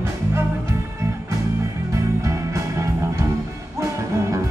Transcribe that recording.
(no speech)